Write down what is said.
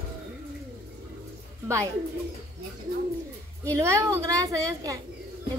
Vaya. Y luego, gracias a Dios que